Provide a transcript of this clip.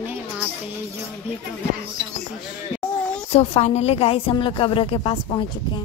वहाँ पे जो भी प्रोग्राम होगा वो भी। So finally guys हम लोग कब्र के पास पहुँच चुके हैं।